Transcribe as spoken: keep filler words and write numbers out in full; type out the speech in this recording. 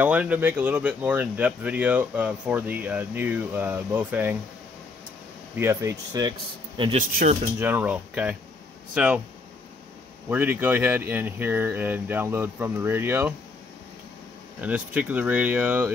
I wanted to make a little bit more in-depth video uh, for the uh, new uh, Baofeng B F H six and just chirp in general, okay? So we're gonna go ahead in here and download from the radio. And this particular radio